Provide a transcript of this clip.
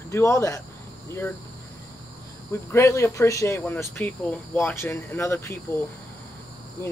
Do all that. We greatly appreciate when there's people watching and other people,